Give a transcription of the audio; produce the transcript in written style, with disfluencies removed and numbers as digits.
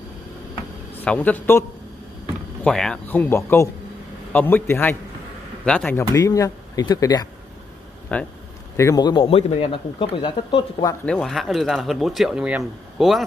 Sóng rất tốt, khỏe, không bỏ câu, âm mic thì hay, giá thành hợp lý nhá, hình thức thì đẹp. Đấy. Thì một cái bộ mic thì bên em đang cung cấp với giá rất tốt cho các bạn. Nếu mà hãng đưa ra là hơn 4 triệu nhưng mà em cố gắng.